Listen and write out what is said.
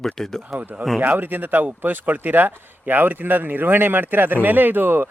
ಬಿಟ್ಟಿದ್ದು. ಹೌದು ಹೌದು. ಯಾವ ರೀತಿಯಿಂದ ತಾವು ಉಪಯೋಗಿಸ್ಕೊಳ್ತೀರಾ, ಯಾವ ರೀತಿಯಿಂದ ಅದನ್ನ ನಿರ್ವಹಣೆ ಮಾಡ್ತೀರಾ, ಅದ್ರ ಮೇಲೆ ಇದು.